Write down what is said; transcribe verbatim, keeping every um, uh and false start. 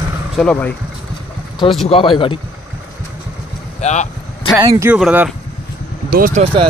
चलो भाई थोड़ा झुका भाई गाड़ी। Thank you brother. दोस्त दोस्त।